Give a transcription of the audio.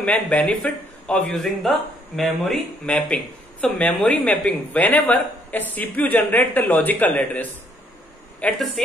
Main benefit of using the memory mapping. So memory mapping, whenever a CPU generates the logical address, at the same